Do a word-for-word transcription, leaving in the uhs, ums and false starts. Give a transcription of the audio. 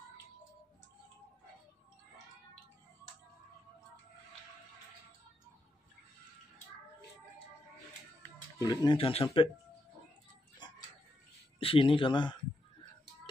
Kulitnya jangan sampai sini karena.